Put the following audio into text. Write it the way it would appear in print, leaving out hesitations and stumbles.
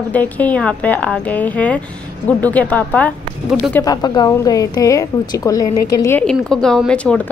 अब देखिए यहाँ पे आ गए हैं गुड्डू के पापा। गुड्डू के पापा गांव गए थे रुचि को लेने के लिए, इनको गांव में छोड़।